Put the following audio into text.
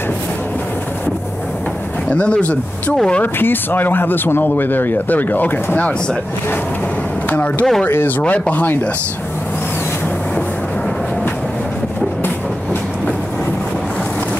And then there's a door piece. Oh, I don't have this one all the way there yet. There we go. Okay, now it's set. And our door is right behind us.